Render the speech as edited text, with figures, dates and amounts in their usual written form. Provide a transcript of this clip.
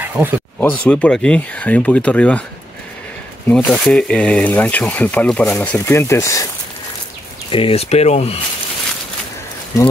Vamos a subir por aquí, ahí un poquito arriba. No me traje el gancho, el palo para las serpientes. Espero no.